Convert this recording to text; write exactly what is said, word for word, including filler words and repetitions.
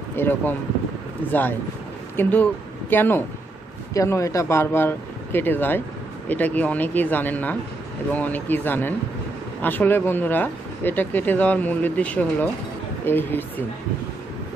এরকম যায়। কিন্তু কেন কেন এটা বারবার কেটে যায়, এটা কি অনেকেই জানেন না এবং অনেকেই জানেন। আসলে বন্ধুরা, এটা কেটে যাওয়ার মূল উদ্দেশ্য হলো এই হিটসিং।